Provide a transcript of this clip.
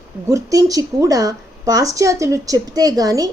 గుర్తించి కూడా పాశ్చాత్యులు చెప్తే గాని.